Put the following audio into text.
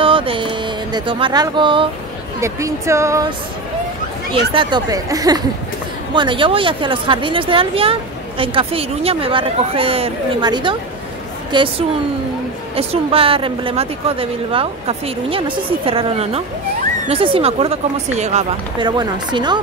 De tomar algo, de pinchos, y está a tope. Bueno, yo voy hacia los jardines de Albia. En Café Iruña me va a recoger mi marido, que es un bar emblemático de Bilbao, Café Iruña. No sé si cerraron o no, no sé si me acuerdo cómo se llegaba, pero bueno, si no,